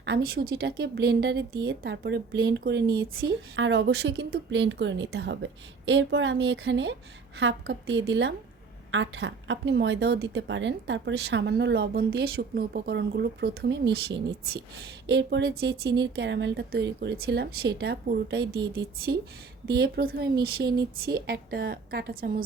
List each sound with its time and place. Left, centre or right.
0.0 s a woman's voice: right
3.5 s a woman's voice: right
15.0 s a woman's voice: right